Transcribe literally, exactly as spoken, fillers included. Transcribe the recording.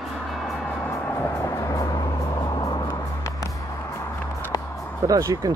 But as you can